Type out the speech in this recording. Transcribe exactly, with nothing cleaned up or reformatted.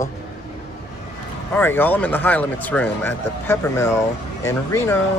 All right, y'all, I'm in the High Limits room at the Peppermill in Reno.